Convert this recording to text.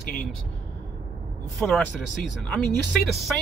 Games for the rest of the season. I mean, you see the same